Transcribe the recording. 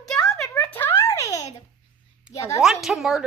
Dumb and retarded. Yeah, I want to murder.